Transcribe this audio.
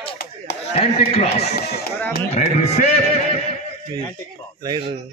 Anti cross. Raid receive. Raider.